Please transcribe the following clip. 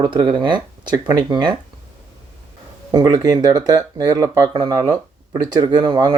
கொடுத்துருக்குதுங்க. Check பண்ணிக்கோங்க. உங்களுக்கு இந்த இடத்த நேரில் பார்க்கணுனாலும் பிடிச்சிருக்குன்னு வாங்க.